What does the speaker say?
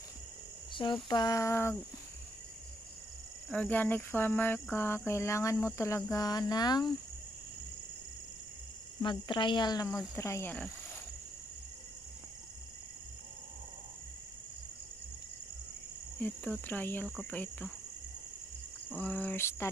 So, pag organic farmer ka, kailangan mo talaga ng mag-trial na mag-trial. Ito, trial ko pa ito. Or study.